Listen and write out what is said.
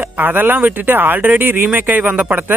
அதெல்லாம் விட்டுட்டு already remake ஆகி வந்த படத்தை